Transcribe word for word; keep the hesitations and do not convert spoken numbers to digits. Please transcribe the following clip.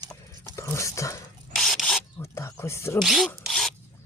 Просто отак ось зроблю.